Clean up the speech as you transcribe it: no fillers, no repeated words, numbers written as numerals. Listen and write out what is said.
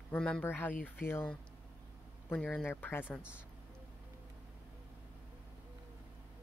Remember how you feel when you're in their presence.